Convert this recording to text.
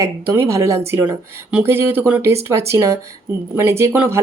একদমই ভালো লাগছিল না। মুখে যেহেতু কোনো টেস্ট পাচ্ছি না, মানে যে কোনো ভালো।